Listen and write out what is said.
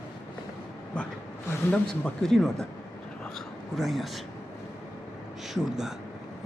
Bak farkında mısın? Bak göreyim orada. Dur bakalım. Kur'an yaz. Şurada.